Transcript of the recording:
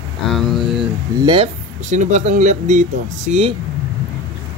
Ang left, sino ba ang left dito? Si